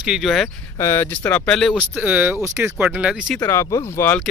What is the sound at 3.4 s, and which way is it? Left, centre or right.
Speech, left.